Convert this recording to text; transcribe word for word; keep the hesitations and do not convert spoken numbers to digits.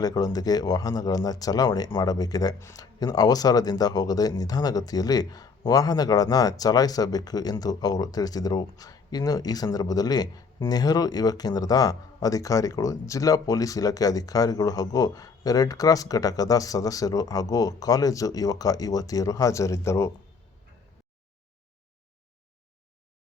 ಗಳೊಂದಿಗೆ ವಾಹನಗಳನ್ನು ಚಲಾವಣೆ ಮಾಡಬೇಕಿದೆ. ಇನ್ನು ಅವಸರದಿಂದ ಹೋಗದೆ ನಿಧಾನಗತಿಯಲ್ಲಿ ವಾಹನಗಳನ್ನು ಚಲಾಯಿಸಬೇಕು ಎಂದು ಅವರು ತಿಳಿಸಿದರು. ಇನ್ನು ಈ ಸಂದರ್ಭದಲ್ಲಿ ನೆಹರು ಯುವ ಕೇಂದ್ರದ ಅಧಿಕಾರಿಗಳು, ಜಿಲ್ಲಾ ಪೊಲೀಸ್ ಇಲಾಖೆ ಅಧಿಕಾರಿಗಳು ಹಾಗೂ ರೆಡ್ ಕ್ರಾಸ್ ಘಟಕದ ಸದಸ್ಯರು ಹಾಗೂ ಕಾಲೇಜು ಯುವಕ ಯುವತಿಯರು ಹಾಜರಿದ್ದರು.